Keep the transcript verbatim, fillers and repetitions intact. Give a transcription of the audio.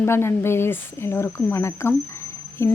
அன்பா நண்பேஸ், எல்லோருக்கும் வணக்கம்.